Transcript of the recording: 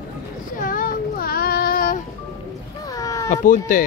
Apunte.